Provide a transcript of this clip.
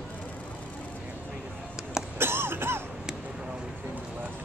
Look at how we came the last.